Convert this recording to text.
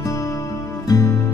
(no speech)